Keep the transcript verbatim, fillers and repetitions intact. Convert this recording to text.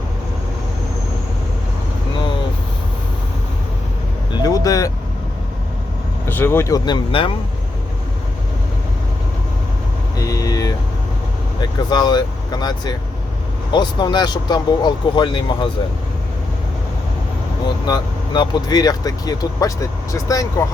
Ну, люди живуть одним днем. І, як казали канадці, основне, щоб там був алкогольний магазин. Ну, на, на подвір'ях такі, тут, бачите, чистенько,